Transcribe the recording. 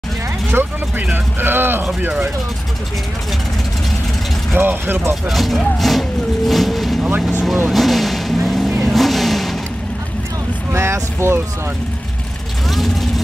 Choked on the peanut. Oh, I'll be all right. Oh, it'll buff out. I like the swirling. Mass flow, son.